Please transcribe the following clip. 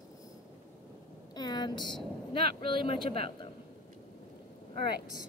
And not really much about them. Alright.